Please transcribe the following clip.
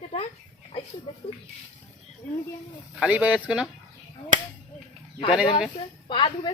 খালি পায়ে এসছো না? জুতা নেই তোমাকে? পা ধুবে।